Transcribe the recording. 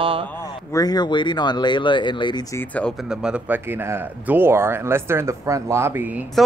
We're here waiting on Layla and Lady G to open the motherfucking door, unless they're in the front lobby. So